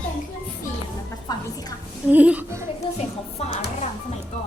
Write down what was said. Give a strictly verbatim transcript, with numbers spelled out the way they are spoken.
เป็นเครื่องเสียงแบบฝั่งนี้สิคะก็จะเป็นเครื่องเสียงของฝรั่งสมัยก่อน